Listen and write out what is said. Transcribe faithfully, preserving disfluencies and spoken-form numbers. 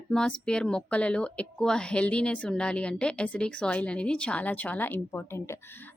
Atmosphere మొక్కలలో ఎక్కువ healthiness ఉండాలి అంటే ఎసిడిక్ సాయిల్ అనేది చాలా చాలా ఇంపార్టెంట్.